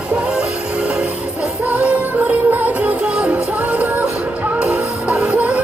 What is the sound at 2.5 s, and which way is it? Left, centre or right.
Music, right.